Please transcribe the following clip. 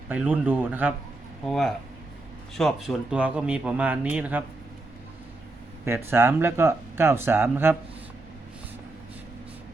ไปลุ้นดูนะครับ เพราะว่า ชอบส่วนตัวก็มีประมาณนี้นะครับ 83 แล้วก็ 93 นะครับ